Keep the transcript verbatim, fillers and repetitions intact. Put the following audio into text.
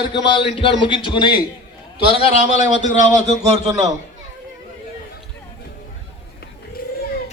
కార్యక్రమాలను ఇంటికాడ ముగించుకుని త్వరగా రామాలయం వద్దకు రావాల్సింది కోరుతున్నాం.